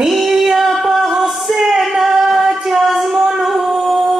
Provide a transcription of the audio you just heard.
Μία παγωσένα κι ας μονού.